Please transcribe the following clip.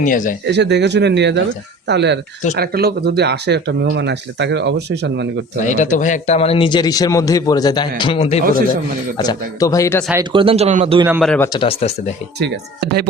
নিয়ে যায়, এসে দেখে শুনে নিয়ে যাবে। তাহলে আর একটা লোক যদি আসে, একটা মেহমান আসলে তাকে অবশ্যই সম্মান করতে হবে। এটা তো ভাই একটা মানে নিজের ইসের মধ্যেই পড়ে যায়, দায়িত্বের মধ্যেই পড়ে যায়। আচ্ছা, তো ভাই এটা সাইড করে দেন, চলুন আমরা 2 নাম্বারের বাচ্চাটা আস্তে আস্তে দেখি। ঠিক আছে। ভাই।